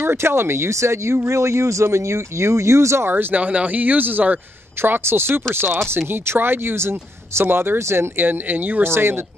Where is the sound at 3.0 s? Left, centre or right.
Right.